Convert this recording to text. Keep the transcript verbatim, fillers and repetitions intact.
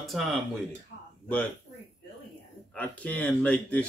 Time with it, but I can make this.